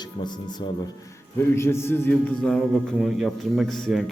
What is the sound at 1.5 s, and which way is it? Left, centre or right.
A man's voice, centre.